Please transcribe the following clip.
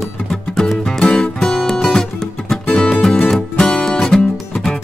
(no speech)